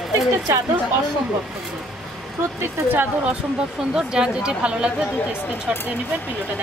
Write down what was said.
প্রত্যেকটা চাদর অসম্ভব সুন্দর, প্রত্যেকটা চাদর অসম্ভব সুন্দর। যার যেটি ভালো লাগবে দুটো স্ক্রিনশট দিয়ে নেবেন। পিলোটা।